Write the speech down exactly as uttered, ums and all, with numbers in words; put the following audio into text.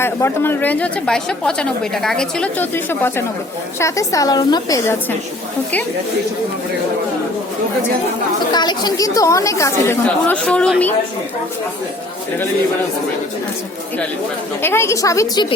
বর্তমান রেঞ্জ হচ্ছে বাইশশো পঁচানব্বই টাকা, আগে ছিল চৌত্রিশশো পঁচানব্বই। সাথে সালোয়ার ওড়না পেয়ে যাচ্ছেন। ওকে, তো কালেকশন কিন্তু অনেক আছে, দেখুন পুরো শোরুমই। আচ্ছা, এখানে কি সবই থ্রি?